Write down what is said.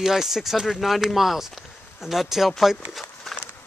690 miles, and that tailpipe.